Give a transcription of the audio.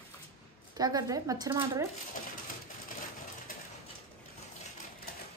क्या कर रहे हैं? मच्छर मार रहे हैं।